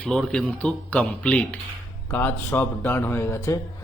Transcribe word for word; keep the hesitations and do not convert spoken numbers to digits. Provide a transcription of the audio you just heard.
Floor কিন্তু complete, কাজ সব ডান হয়ে গেছে।